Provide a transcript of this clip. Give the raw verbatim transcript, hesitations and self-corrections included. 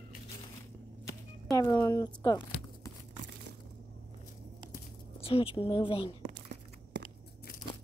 Everyone, let's go. So much moving.